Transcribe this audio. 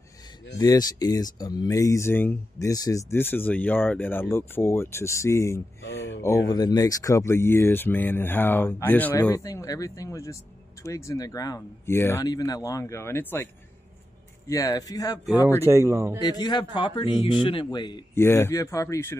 This is amazing. This is a yard that I look forward to seeing over the next couple of years, man, and how this I know everything was just twigs in the ground. Yeah. Not even that long ago. And it's like, yeah, if you have property, it don't take long. If you have property, you shouldn't wait. Yeah. If you have property, you shouldn't.